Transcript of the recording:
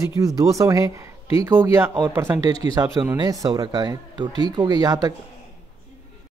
MCQs 200 हैं, ठीक हो गया, और परसेंटेज के हिसाब से उन्होंने 100 रखा है, तो ठीक हो गया यहाँ तक।